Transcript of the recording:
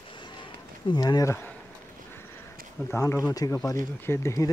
यहाँनिर धान रोप्न ठिक्क पारिएको खेत देखिँदै।